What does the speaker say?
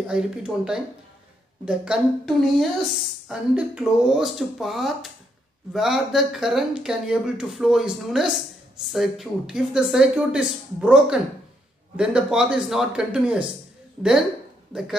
I repeat one time. The continuous and closed path where the current can able to flow is known as circuit. If the circuit is broken, then the path is not continuous. Then the